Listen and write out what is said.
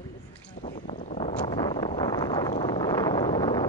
Sanki.